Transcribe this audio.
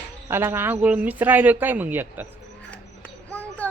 आला का आंघोळ मीच राहिलोय काय मग एकटाच? मग.